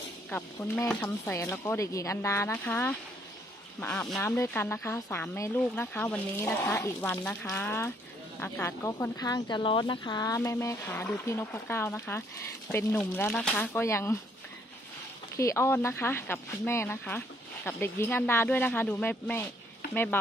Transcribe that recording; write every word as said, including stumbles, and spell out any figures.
กับคุณแม่คำแสนแล้วก็เด็กหญิงอันดานะคะ มาอาบน้ำด้วยกันนะคะสามแม่ลูกนะคะ วันนี้นะคะอีกวันนะคะ อากาศก็ค่อนข้างจะร้อนนะคะ แม่แม่ขาดูพี่นพเก้านะคะ เป็นหนุ่มแล้วนะคะ ก็ยัง ขี้อ้อนนะคะ กับคุณแม่นะคะ กับเด็กหญิงอันดาด้วยนะคะ ดูแม่แม่แม่เบา